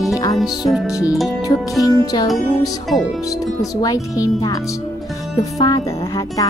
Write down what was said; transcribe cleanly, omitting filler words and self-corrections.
And Suki took King Zhouwu's horse to persuade him that your father had